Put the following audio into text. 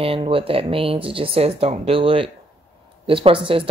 What that means. It just says don't do it. This person says